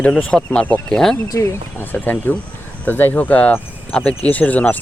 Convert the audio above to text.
এটা হলো সৎমার পক্ষে, হ্যাঁ? জি। আচ্ছা, thank you. তো যাই হোক, আপনি কিসের জন্য আসছেন?